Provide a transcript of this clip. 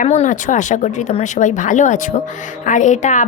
কেমন আছো? আশা করছি তোমরা সবাই ভালো আছো। আর এটা